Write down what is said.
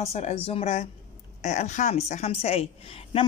الزمرة الخامسة 5A.